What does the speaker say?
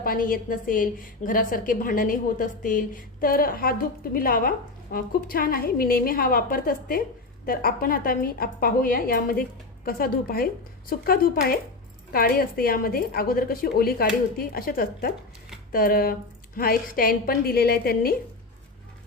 पाणी येत नसेल, घरासारखे भांडणे होत असतील तर हा धूप तुम्ही लावा. खूप छान आहे. मी नेहमी हा वापरत असते. तर आपण आता पाहूया यामध्ये कसा धूप आहे. सुक्का धूप आहे, काळी असते यामध्ये. अगोदर कशी ओली काळी होती अशाच असतात. तर हा एक स्टँड पण दिलेला आहे त्यांनी.